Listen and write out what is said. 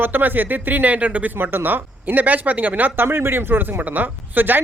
மொத்தமாக சேர்த்து 399 ருபீஸ் மட்டும் தான். இந்த பேட்ச் பார்த்தீங்க அப்படின்னா தமிழ் மீடியம் ஸ்டூடெண்ட்ஸ்க்கு மட்டும் தான். So join.